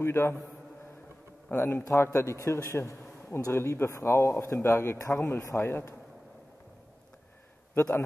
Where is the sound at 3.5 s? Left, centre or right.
Left.